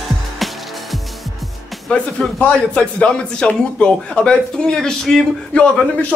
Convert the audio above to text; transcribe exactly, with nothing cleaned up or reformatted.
Weißt du, für ein Paar hier zeigst du damit sicher Mut, Bro. Aber hättest du mir geschrieben, ja, wenn du mich